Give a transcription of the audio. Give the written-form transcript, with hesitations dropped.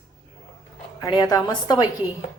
आणि आता मस्तपैकी.